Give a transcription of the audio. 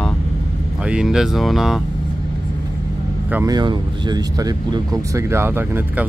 A jinde zóna kamionů, protože když tady půjdu kousek dál, tak hnedka.